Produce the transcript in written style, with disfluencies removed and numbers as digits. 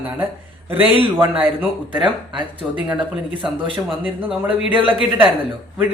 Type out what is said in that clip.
എന്നാണ്. റെയിൽ 1 ആയിരുന്നു ഉത്തരം. ആ ചോദ്യം കണ്ടപ്പോൾ എനിക്ക് സന്തോഷം വന്നിരുന്നു. നമ്മുടെ വീഡിയോകളൊക്കെ ഇട്ടിട്ടായിരുന്നല്ലോ.